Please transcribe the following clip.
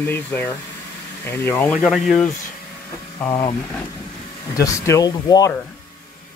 These there, and you're only going to use distilled water.